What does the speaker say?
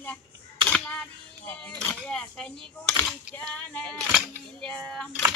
കണ്ണാടിയിലെ കന്നി കുളിക്കാനറിഞ്ഞില്ല.